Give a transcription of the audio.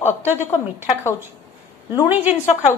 ଅତ୍ୟଧିକ ମିଠା ଖାଉଛି, ଲୁଣି ଜିନିଷ ଖାଉଛି।